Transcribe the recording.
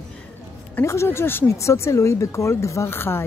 אני חושבת שיש ניצוץ אלוהי בכל דבר חי.